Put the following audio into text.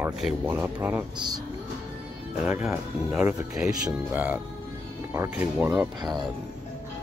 Arcade1Up products, and I got notification that Arcade1Up had